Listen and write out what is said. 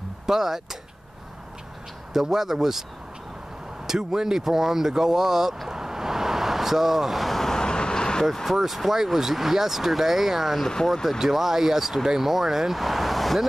But the weather was too windy for them to go up. So their first flight was yesterday on the 4th of July, yesterday morning. Then